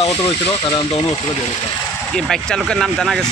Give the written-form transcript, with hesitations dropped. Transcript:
আহত হয়েছিল, তারা আমরা অন্য হসপিটালে দিয়ে দিয়েছিলাম। এই বাইক চালকের নাম জানা গেছে?